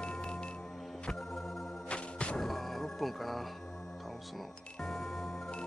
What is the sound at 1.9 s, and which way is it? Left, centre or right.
Music, left.